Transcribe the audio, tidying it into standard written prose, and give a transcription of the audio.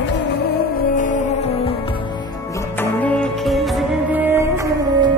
मिटने की जिद।